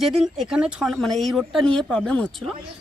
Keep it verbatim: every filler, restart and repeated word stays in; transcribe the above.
যেদিন এখানে ছ মানে এই রোডটা নিয়ে প্রবলেম হচ্ছিল।